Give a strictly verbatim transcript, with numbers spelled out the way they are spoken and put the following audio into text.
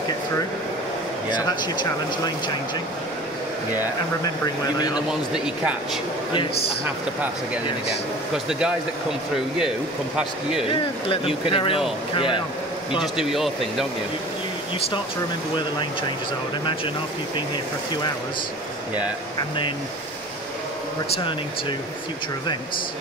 Get through. Yeah. So that's your challenge, lane changing. Yeah. And remembering where they You mean the are. ones that you catch and Yes. have to pass again and Yes. again? Because the guys that come through you, come past you, Yeah, let them you can ignore. carry on, carry yeah. on. But You just do your thing, don't you? You, you, you start to remember where the lane changes are. I'd imagine after you've been here for a few hours. Yeah. And then returning to future events.